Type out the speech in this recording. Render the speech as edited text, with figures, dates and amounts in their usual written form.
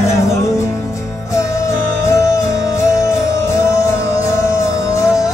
Lehalunk.